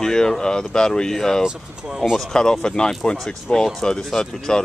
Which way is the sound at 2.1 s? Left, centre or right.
Centre.